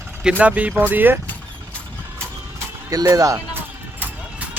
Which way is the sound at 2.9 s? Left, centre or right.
Right.